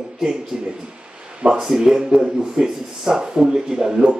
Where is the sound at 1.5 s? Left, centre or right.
Centre.